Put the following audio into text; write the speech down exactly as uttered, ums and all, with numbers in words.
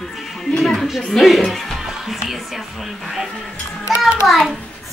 Nie ma tu piosenek. No jest. Sie ist ja von beiden. Dawaj.